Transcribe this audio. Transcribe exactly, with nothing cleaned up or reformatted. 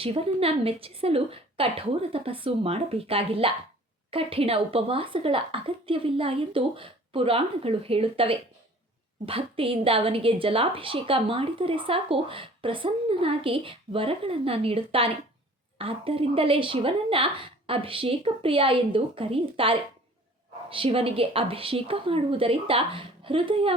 ಶಿವನನ್ನ ಮೆಚ್ಚಿಸಲು ಕಠೋರ ತಪಸ್ಸು ಮಾಡಬೇಕಾಗಿಲ್ಲ, ಕಠಿಣ ಉಪವಾಸಗಳ ಅಗತ್ಯವಿಲ್ಲ ಎಂದು ಪುರಾಣಗಳು ಹೇಳುತ್ತವೆ. ಭಕ್ತಿಯಿಂದ ಅವನಿಗೆ ಜಲಾಭಿಷೇಕ ಮಾಡಿದರೆ ಸಾಕು, ಪ್ರಸನ್ನನಾಗಿ ವರಗಳನ್ನು ನೀಡುತ್ತಾನೆ. ಆದ್ದರಿಂದಲೇ ಶಿವನನ್ನ ಅಭಿಷೇಕ ಪ್ರಿಯ ಎಂದು ಕರೆಯುತ್ತಾರೆ. ಶಿವನಿಗೆ ಅಭಿಷೇಕ ಮಾಡುವುದರಿಂದ ಹೃದಯ.